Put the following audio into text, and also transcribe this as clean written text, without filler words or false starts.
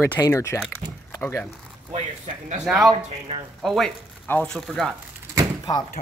Retainer check. Okay. Wait a second, that's not a retainer. Oh wait, I also forgot. Pop-Tart.